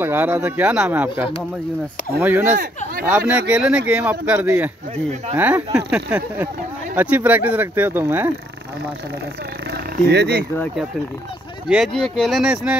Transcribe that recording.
लगा रहा था। क्या नाम है आपका? मोहम्मद यूनस। मोहम्मद यूनस, आपने अकेले ने गेम अप कर दी है। जी। हैं? अच्छी प्रैक्टिस रखते हो तुम, हैं? हाँ माशाअल्लाह। ये जी कैप्टन की। ये जी अकेले ने इसने।